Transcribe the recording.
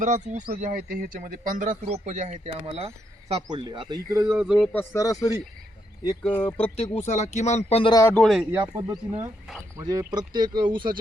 15च ऊस जे आहे ते ह्याच्यामध्ये 15च रोप जे आहे ते आम्हाला सापडले. आता इकडे जवळपास सरासरी एक प्रत्येक ऊसाला किमान 15 डोळे या पद्धतीनं, म्हणजे प्रत्येक ऊसाचे.